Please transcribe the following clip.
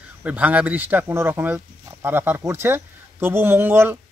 ওই ভাঙা ব্রিজটা কোনো রকমের পারাপার করছে, তবু মঙ্গল।